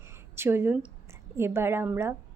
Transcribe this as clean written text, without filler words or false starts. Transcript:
চলুন এবার আমরা।